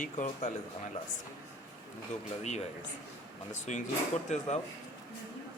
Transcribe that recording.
করো তাহলে ঝামেলা আছে, দোগলা হয়ে গেছে, মানে সুইং যদি করতে যাও।